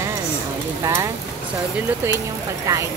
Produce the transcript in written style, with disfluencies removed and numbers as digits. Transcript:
O, diba? So, lulutuin yung pagkain.